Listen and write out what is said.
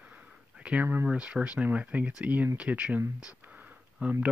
I can't remember his first name. I think it's Ian Kitchens. Don't